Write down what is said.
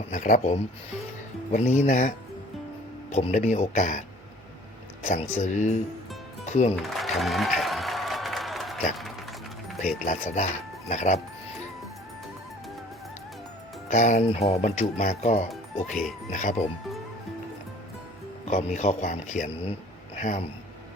นะครับผม วันนี้นะ ผมได้มีโอกาส สั่งซื้อเครื่องทำน้ำแข็ง จาก เพจ Lazada นะครับ การห่อบรรจุมาก็โอเคนะครับผม ก็มีข้อความเขียนห้าม